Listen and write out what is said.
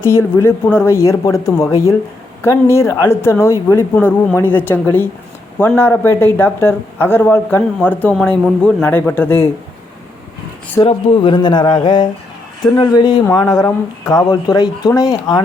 மத்தியில் விழிப்புணர்வை ஏற்படுத்தும் வகையில் கண் நீர் அழுத்த நோய் விழிப்புணர்வு மனித சங்கிலி வண்ணாரப்பேட்டை டாக்டர் அகர்வால் கண் மருத்துவமனை முன்பு நடைபெற்றது. சிறப்பு விருந்தினராக திருநெல்வேலி மாநகரம் காவல்துறை துணை.